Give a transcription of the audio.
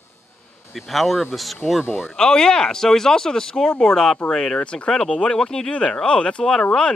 The power of the scoreboard. Oh yeah, so he's also the scoreboard operator. It's incredible. What can you do there? Oh, that's a lot of runs.